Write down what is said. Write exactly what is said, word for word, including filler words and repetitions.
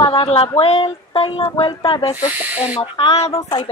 A dar la vuelta y la vuelta, a veces enojados, hay